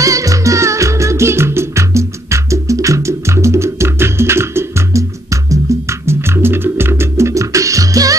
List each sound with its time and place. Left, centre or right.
0.0 s music: right